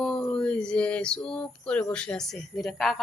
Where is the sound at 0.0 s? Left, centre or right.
Centre.